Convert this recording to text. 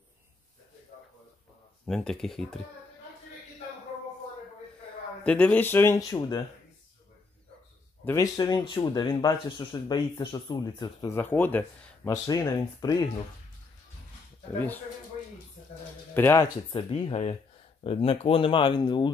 Він такий хитрий. Ти дивись, що він чуде. Дивись, що він чуде. Він бачить, що щось боїться, що з вулиці хто заходить, машина, він спригнув. Тому що він боїться тебе людей. Прячеться, бігає. На кого нема, він.